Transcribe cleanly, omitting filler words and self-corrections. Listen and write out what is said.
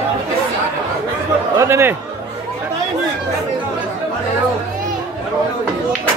Oh, nene.